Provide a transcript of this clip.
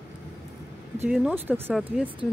В 90-х, соответственно,